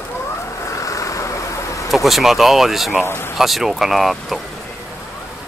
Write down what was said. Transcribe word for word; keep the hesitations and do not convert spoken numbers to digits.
徳島と淡路島走ろうかなと。